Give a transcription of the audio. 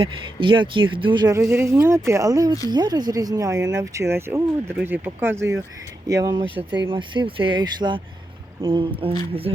Як їх дуже розрізняти, але от я розрізняю, навчилась. О, друзі, показую я вам ось оцей масив. Це я йшла з